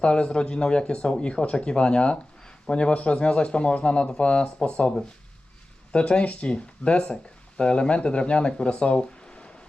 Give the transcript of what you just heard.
Ustalę z rodziną, jakie są ich oczekiwania, ponieważ rozwiązać to można na dwa sposoby. Te części desek, te elementy drewniane, które są